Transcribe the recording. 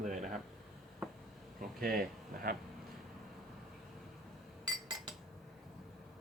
เลยนะครับ โอเคนะครับ